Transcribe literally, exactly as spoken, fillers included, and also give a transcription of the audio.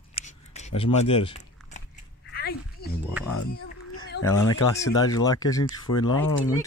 As madeiras. Ai, que Bolado. É lá naquela cidade lá que a gente foi lá muito.